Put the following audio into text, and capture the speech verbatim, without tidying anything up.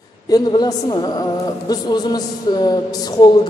Endi bilasizmi, biz o'zimiz psixolog.